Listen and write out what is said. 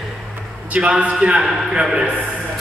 一番好きなクラブです。